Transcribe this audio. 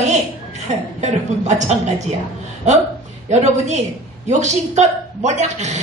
여러분 마찬가지야. 어? 여러분이 욕심껏 뭐냐?